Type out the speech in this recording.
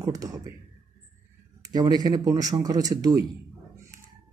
করতে হবে। যেমন এখানে পূর্ণ সংখ্যা রয়েছে 2।